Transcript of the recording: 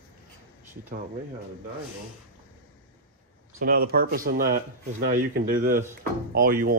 She taught me how to dangle. So now the purpose in that is now you can do this all you want.